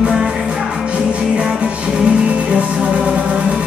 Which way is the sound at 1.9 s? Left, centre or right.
Right.